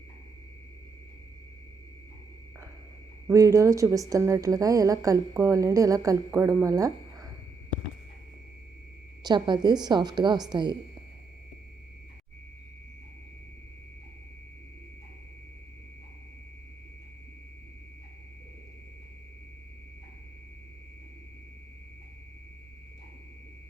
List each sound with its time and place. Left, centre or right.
3.2 s a woman's voice: centre
9.2 s a woman's voice: centre